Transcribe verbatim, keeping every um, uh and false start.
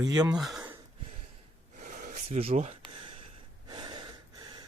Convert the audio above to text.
Приємно, свіжо.